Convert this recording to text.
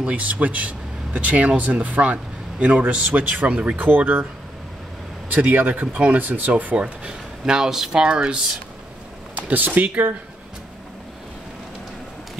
Switch the channels in the front in order to switch from the recorder to the other components and so forth. Now, as far as the speaker,